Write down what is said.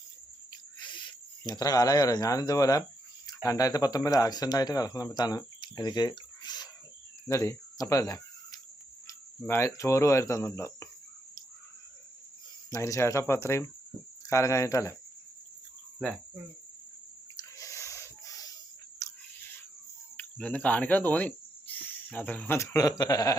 എത്ര കാലമായി അറിയാം. ഞാനിതുപോലെ 2019 ആക്സിഡന്റ് ആയിട്ട് കിടക്കുന്ന സമയത്താണ് എനിക്ക് ഇതടി അപ്പഴല്ലേ ചോറ് വാരി തന്നിട്ടുണ്ടാവും. അതിന് ശേഷം അപ്പം അത്രയും കാലം കഴിഞ്ഞിട്ടല്ലേ, അല്ലേ? ഇതൊന്ന് കാണിക്കാൻ തോന്നി, അത്ര മാത്രമേ.